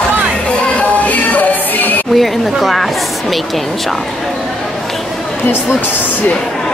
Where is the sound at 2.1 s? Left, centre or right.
Centre.